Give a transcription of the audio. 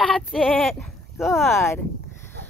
That's it. Good.